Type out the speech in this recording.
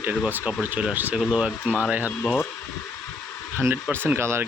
গজ কাপড় চলে আসছে। এগুলো একদম 2.5 হাত বহর, 100% কালার।